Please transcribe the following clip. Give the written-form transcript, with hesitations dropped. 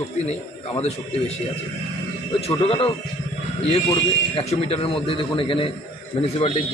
শক্তি নেই, আমাদের শক্তি বেশি আছে। ওই ছোটোখাটো ইয়ে করবে 100 মিটারের মধ্যে। দেখুন, এখানে মিউনিসিপ্যালিটির।